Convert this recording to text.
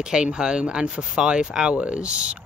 Came home and for 5 hours